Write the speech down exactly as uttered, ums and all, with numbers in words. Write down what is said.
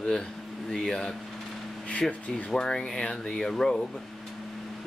The, the uh, shift he's wearing and the uh, robe.